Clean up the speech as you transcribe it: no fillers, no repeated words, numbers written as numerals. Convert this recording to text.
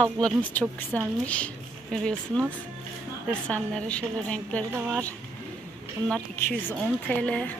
Havlularımız çok güzelmiş. Görüyorsunuz. Desenleri, şöyle renkleri de var. Bunlar 210 TL.